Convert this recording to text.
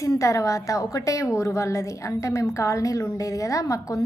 తర్వాత ఒకటే ఊరు వాళ్ళది, అంటే మేము కాలనీలు ఉండేది కదా, మాకు.